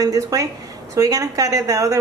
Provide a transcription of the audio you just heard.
This way. So we're gonna cut it the other